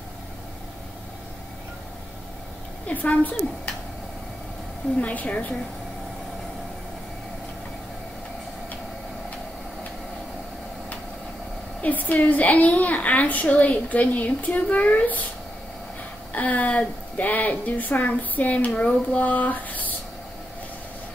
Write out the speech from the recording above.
Yeah, Farm Sim. This is my character. If there's any actually good YouTubers that do Farm Sim, Roblox,